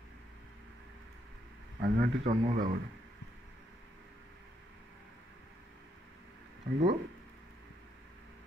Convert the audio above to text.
590 ആവുമല്ലോ. തങ്കു.